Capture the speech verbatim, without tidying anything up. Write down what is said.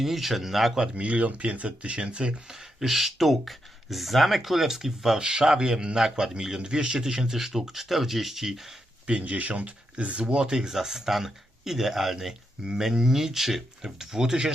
Mennicze, nakład milion pięćset tysięcy sztuk. Zamek Królewski w Warszawie, nakład milion dwieście tysięcy sztuk, czterdzieści pięćdziesiąt złotych za stan idealny menniczy. W dwa tysiące.